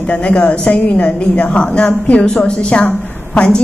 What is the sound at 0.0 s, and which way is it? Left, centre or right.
Speech, left.